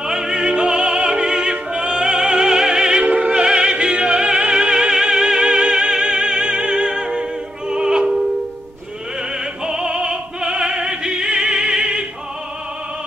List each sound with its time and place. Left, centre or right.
0.0 s opera: centre
9.4 s opera: centre